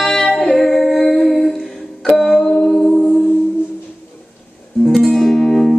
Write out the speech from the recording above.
Her go.